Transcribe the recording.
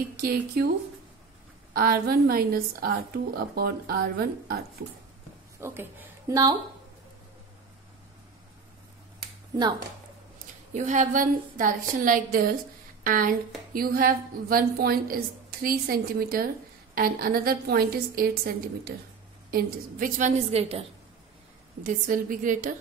KQ R1 minus R2 upon R1 R2. Okay, now you have one direction like this, and you have one point is 3 centimeter and another point is 8 centimeter. In this, which one is greater? This will be greater.